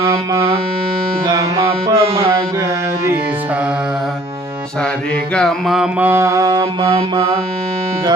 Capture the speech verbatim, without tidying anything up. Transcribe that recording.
మ గ మ ప మ గ రి స స రి గ మ మ మ మ. గ.